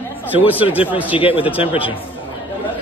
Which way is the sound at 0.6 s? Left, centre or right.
Centre.